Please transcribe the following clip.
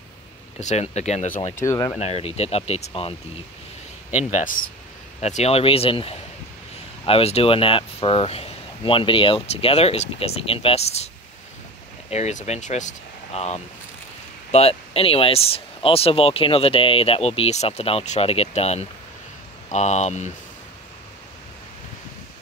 Because, again, there's only two of them, and I already did updates on the Invest. That's the only reason I was doing that for one video together, is because the Invest areas of interest. But anyways, also Volcano of the Day, that will be something I'll try to get done.